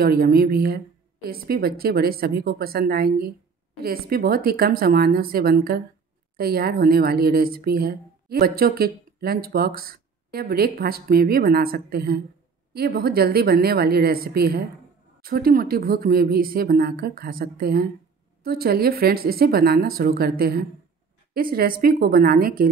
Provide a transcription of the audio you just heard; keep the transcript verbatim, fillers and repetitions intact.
और यमी भी है। रेसिपी बच्चे बड़े सभी को पसंद आएंगी। रेसिपी बहुत ही कम सामानों से बनकर तैयार होने वाली रेसिपी है। ये बच्चों के लंच बॉक्स या ब्रेकफास्ट में भी बना सकते हैं। ये बहुत जल्दी बनने वाली रेसिपी है। छोटी मोटी भूख में भी इसे बनाकर खा सकते हैं। तो चलिए फ्रेंड्स, इसे बनाना शुरू करते हैं। इस रेसिपी को बनाने के